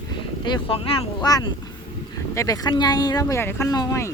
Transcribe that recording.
แต่เจ้าของหน้าหมู่บ้าน อยากได้คันใหญ่แล้วบ่อยากได้คันน้อย